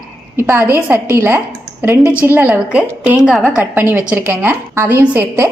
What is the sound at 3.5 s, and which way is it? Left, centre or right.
A woman's voice, right.